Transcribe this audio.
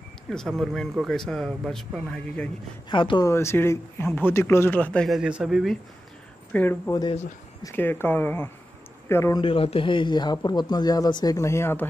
Summer में इनको कैसा बचपन है कि क्या। यहाँ तो सीढ़ी बहुत ही क्लोज रहता है, जैसा भी पेड़ पौधे इसके का अराउंड ही रहते हैं, यहाँ पर उतना ज़्यादा सेक नहीं आता है।